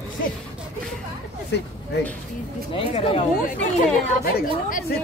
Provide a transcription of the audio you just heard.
Sit. Sit. Hey. नहीं करेगा वो। नहीं है। बैठेगा। Sit.